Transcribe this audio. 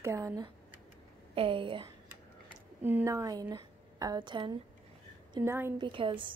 Gun a 9 out of 10. 9 because